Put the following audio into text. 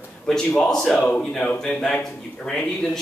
But you've also, you know, been back to, Randy, you did a